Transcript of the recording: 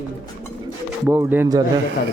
બહુ ડેન્જર છે.